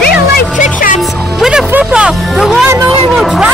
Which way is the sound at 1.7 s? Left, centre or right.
Centre.